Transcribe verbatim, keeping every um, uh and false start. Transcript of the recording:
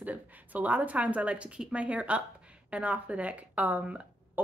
So a lot of times I like to keep my hair up and off the neck um,